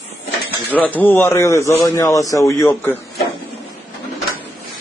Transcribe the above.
Жратву варили, завонялася уйобки.